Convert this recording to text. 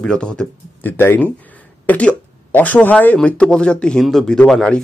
বিরত হতে দেয়নি। একটি অসহায় মৃত্যুপথযাত্রী হিন্দু বিধবা নারীকে।